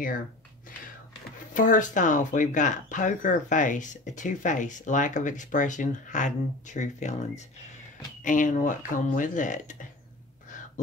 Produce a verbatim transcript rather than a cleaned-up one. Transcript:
Here. First off, we've got poker face, two-face, lack of expression, hiding true feelings. And what come with it?